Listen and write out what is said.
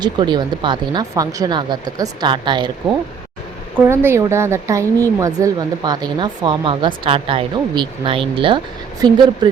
கொடி வந்து பார்த்திங்கன்னா ஃபங்க்ஷன் ஆகிறதுக்கு ஸ்டார்ட் ஆகிருக்கும். குழந்தையோட அந்த டைனி மசில் வந்து பார்த்திங்கன்னா ஃபார்ம் ஆக ஸ்டார்ட் ஆகிடும் வீக் 9ல். ஃபிங்கர்.